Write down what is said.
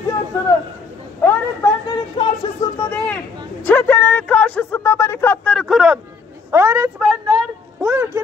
Diyorsunuz. Öğretmenlerin karşısında değil, çetelerin karşısında barikatları kurun. Öğretmenler bu ülkenin